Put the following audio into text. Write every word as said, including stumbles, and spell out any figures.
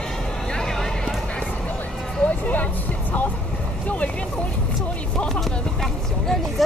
我会去啊，去操场，就我一边脱离脱离操场的是非常久。那你。